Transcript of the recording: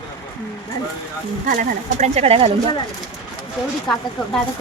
घाला घाला, कपड्यांच्या घड्या घालून घ्या. तेवढी काका दादा.